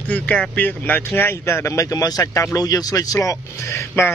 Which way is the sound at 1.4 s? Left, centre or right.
Left.